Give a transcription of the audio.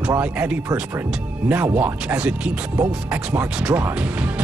Dry antiperspirant. Now watch as it keeps both X marks dry.